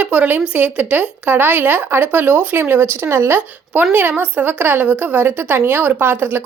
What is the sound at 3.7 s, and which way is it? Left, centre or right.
A woman's voice, right.